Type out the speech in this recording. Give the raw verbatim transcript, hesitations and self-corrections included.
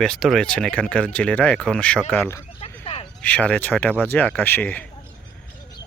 ব্যস্ত রয়েছেন এখানকার জেলেরা। এখন সকাল সাড়ে ছয়টা বাজে, আকাশে।